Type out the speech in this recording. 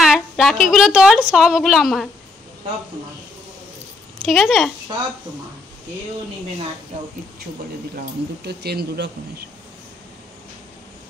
রাখিগুলো তোর, সব ওগুলো আমার। সব তোমার। ঠিক আছে, সব তোমার, কেউ নিবে না একটাও কিচ্ছু, বলে দিলাম। দুটো চেন দু রকমের।